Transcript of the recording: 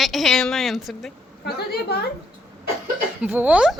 হ্যাঁ না, অ্যান্সার দে। কথা দিয়ে বল। বল।